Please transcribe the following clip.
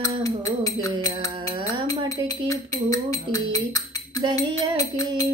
हो गया। मटकी फूटी दहिया की।